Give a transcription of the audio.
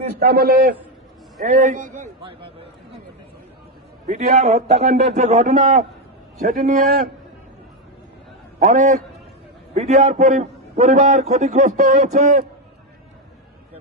আমলে এই বিডিআর হত্যাকাণ্ডের যে ঘটনা, সেটি নিয়ে অনেক বিডিআর পরিবার ক্ষতিগ্রস্ত হয়েছে।